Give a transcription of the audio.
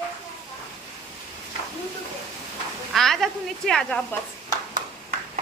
आ जा तू नीचे आ जा बस।